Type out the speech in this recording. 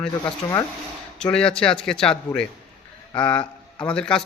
Customer চলে যাচ্ছে আজকে চাঁদপুরে। আমাদের কাজ।